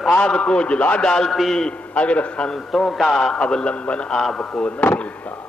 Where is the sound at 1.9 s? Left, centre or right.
Left.